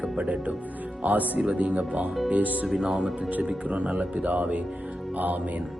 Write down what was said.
படட்டும். ஆசீர்வதிங்கப்பா. இயேசுவின் நாமத்தில் ஜெபிக்கிறோம் நல்ல பிதாவே, ஆமேன்.